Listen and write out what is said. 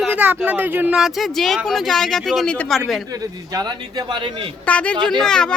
সুবিধা আপনাদের জন্য আছে, যে কোনো জায়গা থেকে নিতে পারবেন। যারা নিতে পারেনি তাদের জন্য আবার।